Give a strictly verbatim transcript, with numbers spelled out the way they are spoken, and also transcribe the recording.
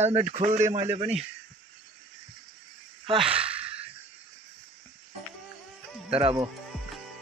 Helmet खोलिदिएँ मैले पनि। तर अब।